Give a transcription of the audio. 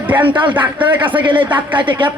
Dental ডাক্তারের কাছে গেলে দাঁত কাটে ক্যাপ।